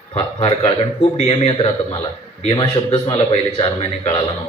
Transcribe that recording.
फार काळ, कारण खूप DM येत राहतात मला. DM हा शब्दच मला पहिले 4 महिने कळाला नव्हता.